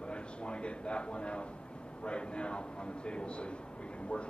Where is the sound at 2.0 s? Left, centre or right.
Left.